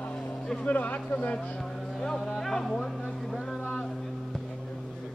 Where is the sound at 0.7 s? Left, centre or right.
Left.